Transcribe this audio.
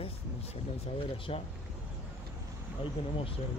No se alcanza a ver allá. Ahí tenemos el